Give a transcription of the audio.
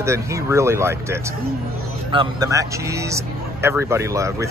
Then he really liked it. The mac cheese, everybody loved. We